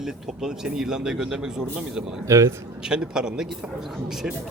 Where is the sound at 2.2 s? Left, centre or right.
Right.